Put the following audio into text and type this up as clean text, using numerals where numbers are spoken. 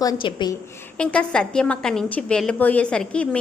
అని చెప్పి ఇంకా సత్యం అక్కడి నుంచి వెళ్ళబోయేసరికి.